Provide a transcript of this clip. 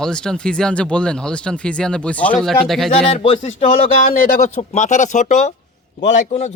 Holstein Friesian যে বললেন, Holstein ফ্রিজিয়ানের বৈশিষ্ট্যগুলো একটু দেখাই দিন। বৈশিষ্ট্য হলো গান, এই দেখো মাথাটা ছোট, গলায় কোনো।